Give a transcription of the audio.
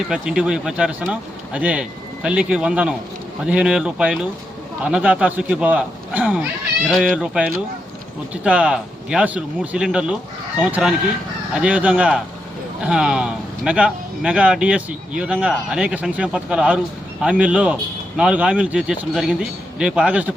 ప్రతి ఇంటికి పోయి ప్రచారిస్తున్నాం. అదే తల్లికి వందనం 15,000 రూపాయలు, అన్నదాత సుఖీభవ 20,000 రూపాయలు, ఉచిత గ్యాసులు 3 సిలిండర్లు సంవత్సరానికి, అదేవిధంగా మెగా డిఎస్సి, ఈ విధంగా అనేక సంక్షేమ పథకాలు 6 హామీల్లో 4 హామీలు తీర్చడం జరిగింది. రేపు ఆగస్టు.